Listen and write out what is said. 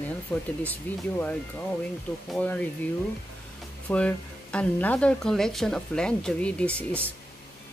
For today's video, we are going to haul and review for another collection of lingerie. This is